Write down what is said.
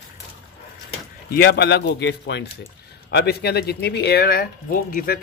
ये अब अलग हो गया इस पॉइंट से। अब इसके अंदर जितनी भी एयर है वो गीज़र।